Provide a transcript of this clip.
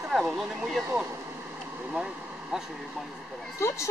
Треба, воно не моє теж. Понимаєте? На що я її маю забирати? Тут.